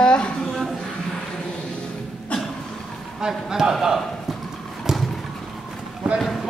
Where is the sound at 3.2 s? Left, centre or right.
Centre.